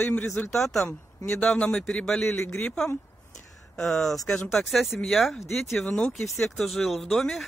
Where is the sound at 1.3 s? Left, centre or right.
Centre.